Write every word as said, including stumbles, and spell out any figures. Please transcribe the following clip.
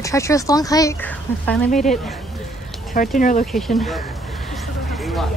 Treacherous long hike. We finally made it to our dinner location.